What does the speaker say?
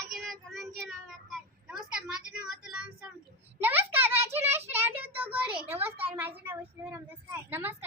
माझे नाव धनंजय नवनाथ काळे. नमस्कार, माझे नाव अतुल साळुंके. नमस्कार, माझे नाव श्रेया गोरे. नमस्कार, माझे नाव वैष्णवी रामदास काळे. नमस्कार.